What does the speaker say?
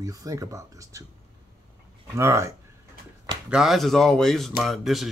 You think about this too. All right, guys, as always, this is